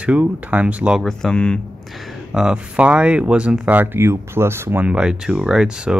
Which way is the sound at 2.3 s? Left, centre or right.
Centre.